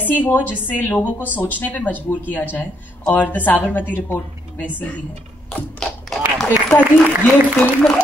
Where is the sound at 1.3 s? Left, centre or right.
Left.